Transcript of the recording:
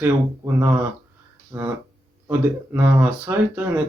Ссылку на сайт.